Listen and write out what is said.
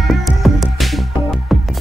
(no speech)